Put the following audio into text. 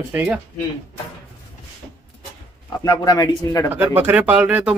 है क्या? अपना पूरा मेडिसिन का डब्बा। अगर बकरे पाल रहे हैं तो।